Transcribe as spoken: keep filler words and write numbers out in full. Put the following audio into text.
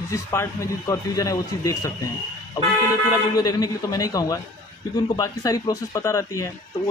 जिस पार्ट में जिस कन्फ्यूजन है वो चीज़ देख सकते हैं। अब उनके लिए पूरा वीडियो देखने के लिए तो मैं नहीं कहूँगा, क्योंकि उनको बाकी सारी प्रोसेस पता रहती है, तो वो।